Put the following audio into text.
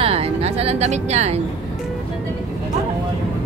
Nasaan ang damit niyan?